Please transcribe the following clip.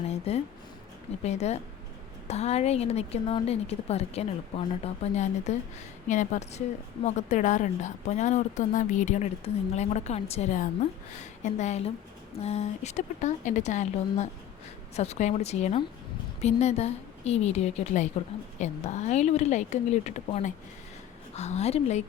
ഇത് ഇപ്പോൾ ഇത് താഴെ ഇങ്ങനെ നിൽക്കുന്നതുകൊണ്ട് എനിക്കിത് പറിക്കാൻ എളുപ്പമാണ് കേട്ടോ. അപ്പോൾ ഞാനിത് ഇങ്ങനെ പറിച്ച് മുഖത്തിടാറുണ്ട്. അപ്പോൾ ഞാൻ ഓർത്തു എന്നാൽ വീഡിയോ എടുത്ത് നിങ്ങളെയും കൂടെ കാണിച്ചു തരാമെന്ന്. എന്തായാലും ഇഷ്ടപ്പെട്ട എന്റെ ചാനലൊന്ന് സബ്സ്ക്രൈബ് കൂടി ചെയ്യണം. പിന്നെ ഇതാ ഈ വീഡിയോയ്ക്ക് ഒരു ലൈക്ക് കൊടുക്കണം. എന്തായാലും ഒരു ലൈക്കെങ്കിലും ഇട്ടിട്ട് പോണേ. ആരും ലൈക്ക്.